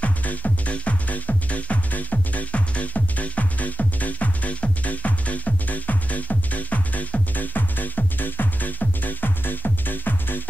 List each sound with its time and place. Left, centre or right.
0.0 s music: left